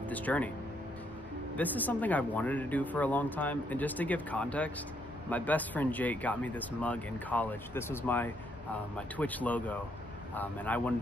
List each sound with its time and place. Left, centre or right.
0.1 s speech: centre
1.6 s speech: centre